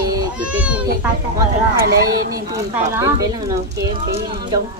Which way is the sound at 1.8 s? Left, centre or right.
Right.